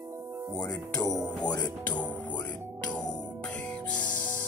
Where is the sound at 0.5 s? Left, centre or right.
Centre.